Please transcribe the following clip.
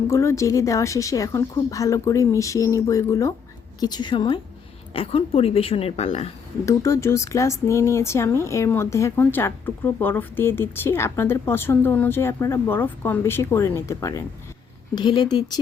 সবগুলো জেলি দেওয়া শেষে এখন খুব ভালো করে মিশিয়ে নিব এগুলো কিছু সময়। এখন পরিবেশনের পালা। দুটো জুস গ্লাস নিয়ে নিয়েছি আমি, এর মধ্যে এখন 4 টুকরো বরফ দিয়ে দিচ্ছি। আপনাদের পছন্দ অনুযায়ী আপনারা বরফ কম বেশি করে নিতে পারেন। ঢেলে দিচ্ছি।